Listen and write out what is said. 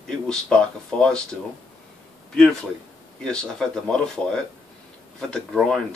It will spark a fire still beautifully. Yes, I've had to modify it. I've had to grind